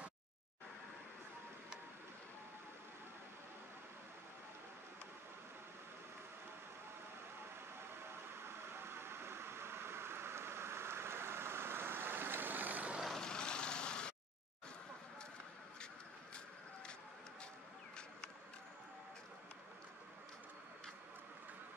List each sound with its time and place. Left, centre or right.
8.7 s vehicle: right
13.2 s vehicle: centre